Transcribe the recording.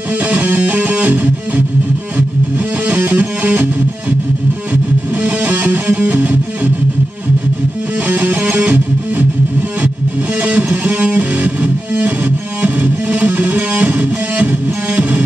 (no speech)